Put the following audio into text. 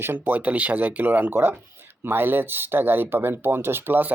45,000 kilo run করা। মাইলেজটা গাড়ি পাবেন 50 প্লাস।